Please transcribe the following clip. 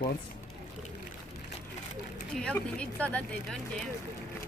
Response? To help the need so that they don't have.